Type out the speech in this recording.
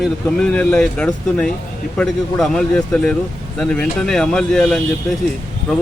మీరు 9 నెలలు గడుస్తున్నాయి, ఇప్పటికీ కూడా అమలు చేస్తలేరు. దాన్ని వెంటనే అమలు చేయాలని చెప్పేసి.